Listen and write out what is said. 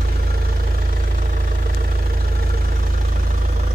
(no speech)